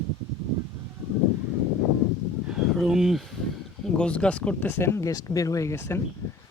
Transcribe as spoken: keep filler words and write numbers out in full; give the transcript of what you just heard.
Room গোছগাছ করতেছেন, guest বের হয়ে গেছেন।